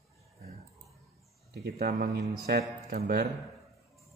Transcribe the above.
Nah, jadi kita menginset gambar.